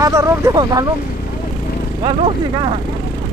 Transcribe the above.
ङादा रोक्दियो, ङा लोङ्जी, ङा लोङ्जी ङा।